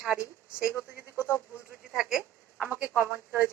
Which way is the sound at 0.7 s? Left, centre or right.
Right.